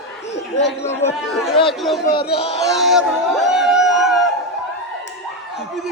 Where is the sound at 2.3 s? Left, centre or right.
Left.